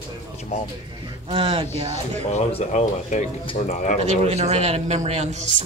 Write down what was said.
It's your mom. Oh, God. My mom's at home, I think. Or not. I don't know. I think we're going to run out of memory on this.